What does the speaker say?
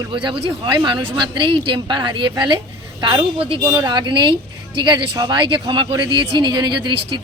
বোঝাবুঝি হয়, মানুষ মাত্রেই টেম্পার হারিয়ে ফেলে, কারোর প্রতি কোনো রাগ নেই, ঠিক আছে, সবাইকে ক্ষমা করে দিয়েছি নিজ নিজ দৃষ্টিতে।